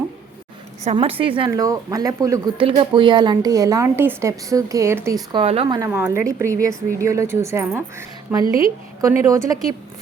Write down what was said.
Summer సీజన్లో మల్లెపూలు గుత్తులుగా పూయాలంటే ఎలాంటి స్టెప్స్ కేర్ తీసుకోవాలో మనం ఆల్రెడీ ప్రీవియస్ వీడియోలో చూసాము. మళ్ళీ కొన్ని రోజులకి.